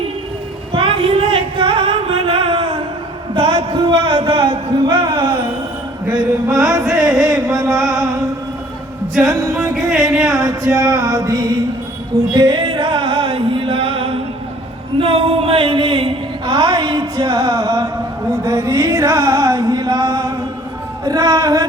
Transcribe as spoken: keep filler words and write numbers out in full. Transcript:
पाहिले का मला? दाखवा दाखवा घर माझे मला. जन्म घेण्याच्या आधी कुठे राहिला? नऊ महिने आईच्या उदरी राहिला. राह.